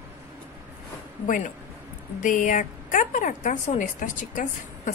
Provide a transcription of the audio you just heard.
Bueno, de acá para acá son estas, chicas.